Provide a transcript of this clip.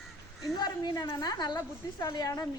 இன்னொரு மீன் என்னன்னா நல்ல புத்திசாலியான மீன்.